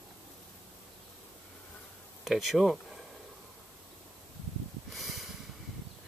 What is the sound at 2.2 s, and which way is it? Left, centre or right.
Speech, centre.